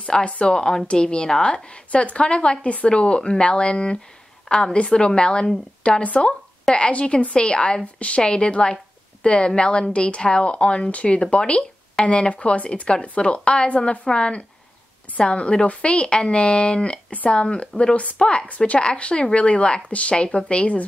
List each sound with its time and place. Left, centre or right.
0.0 s a woman's voice: left